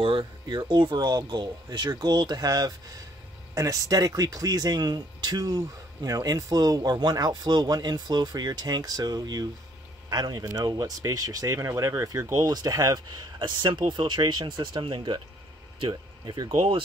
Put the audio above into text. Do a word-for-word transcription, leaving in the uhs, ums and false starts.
Your overall goal? Is your goal to have an aesthetically pleasing two, you know, inflow or one outflow, one inflow for your tank, so you, I don't even know what space you're saving or whatever. If your goal is to have a simple filtration system, then good, do it. If your goal is